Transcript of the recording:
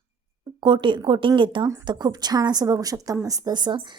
Coating येतं. तर खूप छान असं बघू शकता मस्त असं.